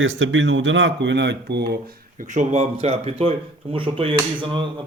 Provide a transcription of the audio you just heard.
Є стабільно одинакові, навіть по, якщо вам треба під той, тому що то є різано.